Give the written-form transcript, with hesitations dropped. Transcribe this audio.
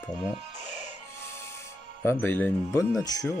Pour moi. Ah bah il a une bonne nature.